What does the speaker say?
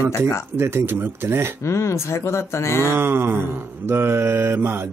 で、天気も良くてね。うん、最高だったね。うん。で、まあ、